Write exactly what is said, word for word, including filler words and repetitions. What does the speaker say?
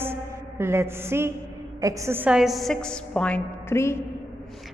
Let's see exercise six point three.